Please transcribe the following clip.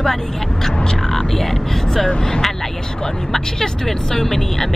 Everybody get culture, yeah. So, and like, yeah, she's got a new mic. She's just doing so many amazing.